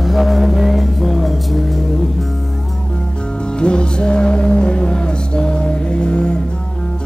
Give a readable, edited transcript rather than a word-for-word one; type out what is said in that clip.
Hoping for two. Closer where I started.